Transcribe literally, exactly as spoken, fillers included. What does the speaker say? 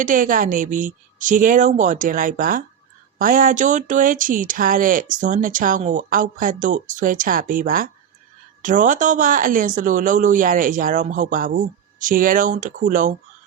တဲ့ကနေပြီးရေခဲတုံးပေါ်တင်လိုက်ပါ။ဝါယာကြိုးတွဲချည်ထားတဲ့ဇွန်းနှစ်ချောင်းကိုအောက်ဖက်သို့ဆွဲချပေးပါ။ဒရောတော့ပါအလျင်စလိုလုပ်လို့ရတဲ့အရာတော့မဟုတ်ပါဘူး။ရေခဲတုံးတစ်ခုလုံး။